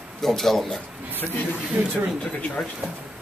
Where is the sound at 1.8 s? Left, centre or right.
Right.